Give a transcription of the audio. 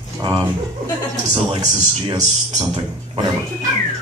It's a Lexus GS something, whatever.